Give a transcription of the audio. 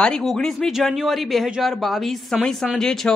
તારીખ 19મી જાન્યુઆરી 2022, સમય સાંજે 6.